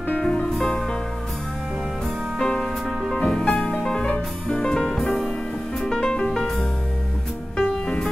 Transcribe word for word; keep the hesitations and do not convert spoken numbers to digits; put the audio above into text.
(no speech)